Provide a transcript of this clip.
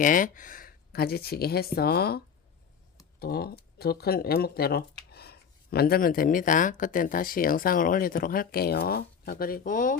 가지치기 해서 또 더 큰 외목대로 만들면 됩니다. 그땐 다시 영상을 올리도록 할게요. 자, 그리고.